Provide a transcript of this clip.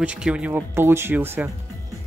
У него получился.